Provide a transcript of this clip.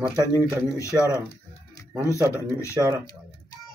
Mata nying da nyu ishara. Mamusa da nyu ishara.